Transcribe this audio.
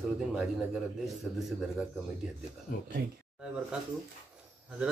नसरुद्दीन, माजी नगराध्यक्ष, सदस्य, दर्गा कमिटी, हद्दपार. Thank you. बरकातू.